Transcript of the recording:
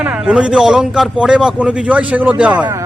কোনো যদি অলংকার পড়ে বা কোনো কিছু হয় সেগুলো দেওয়া হয়।